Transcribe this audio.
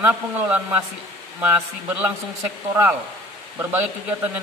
Pengelolaan masih berlangsung sektoral. Berbagai kegiatan yang